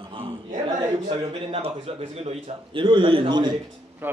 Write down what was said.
Naye Kusabira mpe nenamba kwezigenda oyita. Era oyo yennyini.